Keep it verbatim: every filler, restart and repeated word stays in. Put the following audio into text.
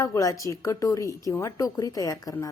गुळाची कटोरी किंवा टोकरी तयार करणार.